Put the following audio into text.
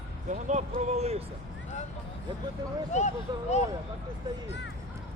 Циганок провалився. Якби ти вийшов поза грою, так ти стоїш.